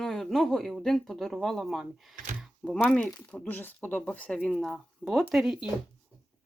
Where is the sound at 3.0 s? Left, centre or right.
Centre.